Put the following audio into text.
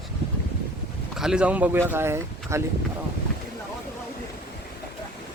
खाली जाऊन बघूया काय आहे खाली.